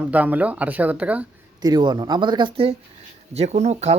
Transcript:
দাম হলো 28,000 টাকা, 3 1 1। আমাদের কাছ থেকে যে কোনো কালার।